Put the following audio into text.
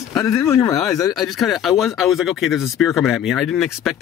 I didn't really hear my eyes. I just kind of, I was like, okay, there's a spear coming at me, and I didn't expect